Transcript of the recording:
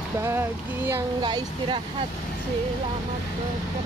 Bagi yang nggak istirahat, selamat bekerja.